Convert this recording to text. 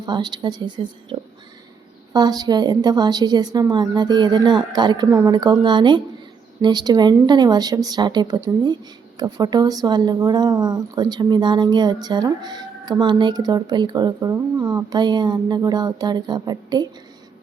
ఫాస్ట్గా చేసేసారు. ఫాస్ట్గా ఎంత ఫాస్ట్గా చేసినా మా అన్నది ఏదైనా కార్యక్రమం అనుకోగానే నెక్స్ట్ వెంటనే వర్షం స్టార్ట్ అయిపోతుంది. ఇంకా ఫొటోస్ వాళ్ళు కూడా కొంచెం నిదానంగా వచ్చారు. ఇంకా మా అన్నయ్యకి తోడు పెళ్ళి కొడుకు ఆ అబ్బాయి అన్న కూడా అవుతాడు కాబట్టి.